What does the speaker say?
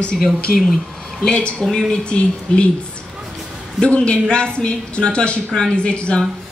Vya ukimwi. Let Community Leads. Ndugu mgeni rasmi, tunatoa shukrani zetu za